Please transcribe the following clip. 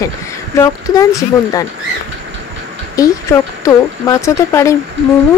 রক্তদান জীবনদান। এই রক্ত বাঁচাতে পারে।